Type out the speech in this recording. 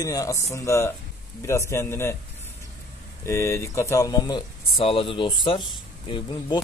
Aslında biraz kendine dikkate almamı sağladı dostlar. Bunu bot.